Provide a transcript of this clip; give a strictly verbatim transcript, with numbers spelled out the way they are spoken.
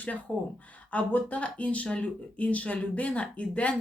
Шляхом, або та інша, інша людина іде.